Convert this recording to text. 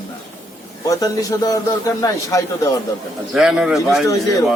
না, 45ও দেওয়ার দরকার নাই, 60ও দেওয়ার দরকার নাই। দেন রে ভাই। জিনিসটা হয়েছে এরকম।